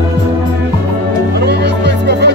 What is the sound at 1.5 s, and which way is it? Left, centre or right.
Music, right.